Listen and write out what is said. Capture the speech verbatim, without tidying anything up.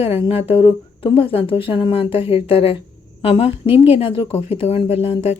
ರಂಗನಾಥ್ ಅವರು ತುಂಬ ಸಂತೋಷನಮ್ಮ ಅಂತ ಹೇಳ್ತಾರೆ. ಅಮ್ಮ, ನಿಮ್ಗೇನಾದರೂ ಕಾಫಿ ತೊಗೊಂಡು ಬರಲ್ಲ ಅಂತ.